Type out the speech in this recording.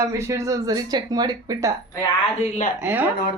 Machines ಒಂದ್ಸರಿ check ಮಾಡಿಕ್ಬಿಟ್ಟ. ಯಾವ್ದು ಇಲ್ಲ. ಅಯ್ಯೋ. ನೋಡ್.